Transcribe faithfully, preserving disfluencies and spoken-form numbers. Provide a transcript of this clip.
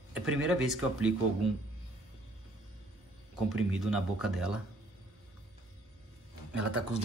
É a primeira vez que eu aplico algum comprimido na boca dela. Ela tá com os